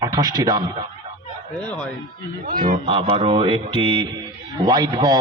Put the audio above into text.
28টি run. তো আবারও একটি হোয়াইট বল।